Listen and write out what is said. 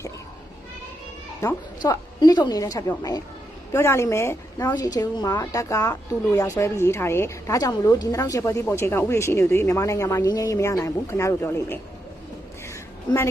ဖြစ်တယ်နော်ဆိုတော့နှစ်ချုပ်အနေနဲ့ထပ်ပြောမယ်ပြောကြလိမ့်မယ်2008အခြေဥမှာတပ်ကသူ့လိုရာဆွဲပြီးရေးထားတယ်ဒါကြောင့်မလို့ဒီ2008ဖွဲ့စည်းပုံအခြေခံဥပဒေရှိနေသေးမြန်မာနိုင်ငံမှာငြိမ်းချမ်းရေးမရနိုင်ဘူးခင်ဗျားတို့ပြောလိမ့်မယ်အမှန်။